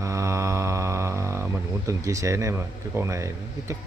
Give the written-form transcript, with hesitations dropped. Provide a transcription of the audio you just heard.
Mình cũng từng chia sẻ anh em rồi, cái con này cái chất.